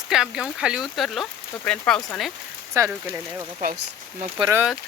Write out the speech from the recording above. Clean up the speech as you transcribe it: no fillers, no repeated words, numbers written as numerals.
Cab घेऊन खाली उतरलो तोपर्यंत पावसाने चालू केलेलं आहे बघा पाऊस. मग परत.